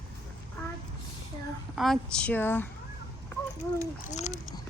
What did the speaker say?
আচ্ছা।